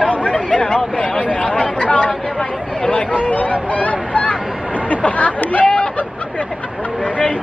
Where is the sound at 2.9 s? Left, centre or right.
Left.